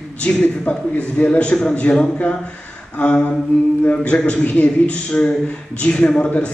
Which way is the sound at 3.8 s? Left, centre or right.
Left.